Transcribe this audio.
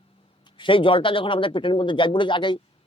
সেই জলটা যখন আমাদের পেটের মধ্যে যায়, বলে আগে।